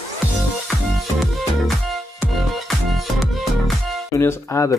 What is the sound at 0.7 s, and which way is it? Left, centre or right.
Music, centre.